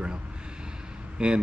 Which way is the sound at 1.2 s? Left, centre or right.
Right.